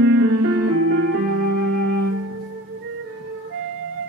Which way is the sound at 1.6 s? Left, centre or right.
Right.